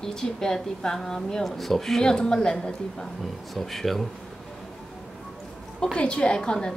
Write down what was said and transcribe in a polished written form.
移去别的地方哦，没有这么冷的地方。 Soft shell. 不可以去 aircon 的。